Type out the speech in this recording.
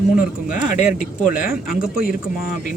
3 இருக்குங்க அடையார் டிப்போவில். அங்கே போய் இருக்குமா அப்படின்னு.